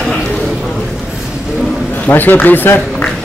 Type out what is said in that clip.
Mahesh garu please sir.